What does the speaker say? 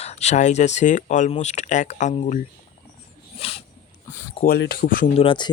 Size আছে almost 1 আঙ্গুল। Quality খুব সুন্দর আছে।